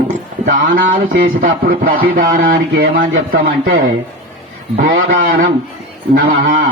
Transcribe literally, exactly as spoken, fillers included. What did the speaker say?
దానాలు చేసేటప్పుడు ప్రతి దానానికి ఏమని చెప్తామంటే గోదానం నమః.